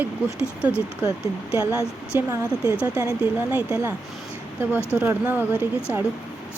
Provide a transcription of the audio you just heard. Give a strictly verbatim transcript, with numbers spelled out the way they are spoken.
गोष्टीची तो जिद करते. त्याला जे मागायचं ते जर त्याने दिलं नाही त्याला, तर बस तो रडणं वगैरे की चालू.